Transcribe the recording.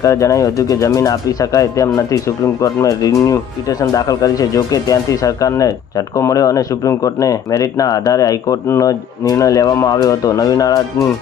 જણાવ્યું હતું કે જમીન આપી શકાય તેમ નથી. સુપ્રીમ કોર્ટમાં રિવ્યુ પિટિશન દાખલ કરી છે. જોકે ત્યાંથી સરકારને ઝટકો મળ્યો અને સુપ્રીમ કોર્ટને મેરિટના આધારે હાઈકોર્ટનો જ નિર્ણય લેવામાં આવ્યો હતો. નવી નાણાંની.